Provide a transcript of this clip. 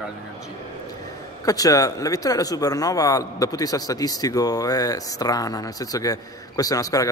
Le energie. Coach, la vittoria della Supernova dal punto di vista statistico è strana, nel senso che questa è una squadra che